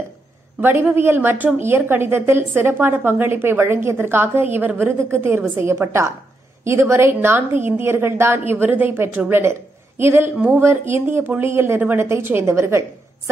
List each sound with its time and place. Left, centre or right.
0.6 s a woman's voice: right
4.9 s a woman's voice: right